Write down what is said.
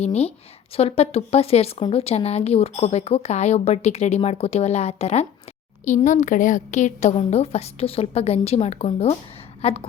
ಸ್ವಲ್ಪ ತುಪ್ಪ ಸೇರಿಸ್ಕೊಂಡು ಚೆನ್ನಾಗಿ ಹುರ್ಕೋಬೇಕು. ಕಾಯಿ ಒಬ್ಬಟ್ಟಿಗೆ ರೆಡಿ ಮಾಡ್ಕೋತೀವಲ್ಲ ಆ ಥರ. ಇನ್ನೊಂದು ಕಡೆ ಅಕ್ಕಿ ಹಿಟ್ಟು ತೊಗೊಂಡು ಫಸ್ಟು ಸ್ವಲ್ಪ ಗಂಜಿ ಮಾಡಿಕೊಂಡು ಅದು.